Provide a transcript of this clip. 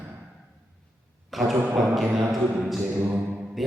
가족 관계나 그 문제로 내